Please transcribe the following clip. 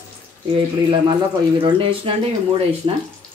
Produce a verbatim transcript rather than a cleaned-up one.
ఇక ఇప్పుడు ఇలా మళ్ళీ ఒక ఇవి రెండు వేసిన అండి, ఇవి మూడు వేసిన.